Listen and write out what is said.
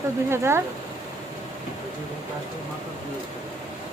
তো 2000। মাত্র 2000 টাকা।